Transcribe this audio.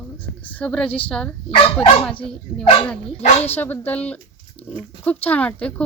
सब registrar या पदी माझी निवड झाली. या यशाबद्दल खूप छान वाटते. खूप.